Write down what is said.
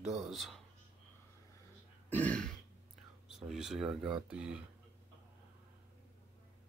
Does. So you see I got the